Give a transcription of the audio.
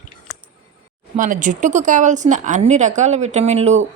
మన జుట్టుకు కావాల్సిన అన్ని రకాల విటమిన్లు.